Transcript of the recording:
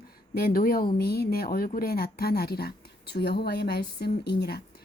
내 노여움이 내 얼굴에 나타나리라. 주 여호와의 말씀이니라.